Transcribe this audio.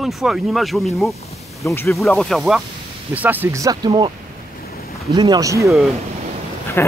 Une fois, une image vaut mille mots, donc je vais vous la refaire voir. Mais ça, c'est exactement l'énergie.